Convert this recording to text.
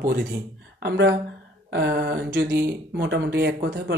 পরিধি। আমরা যদি মোটামুটি এক কথায়।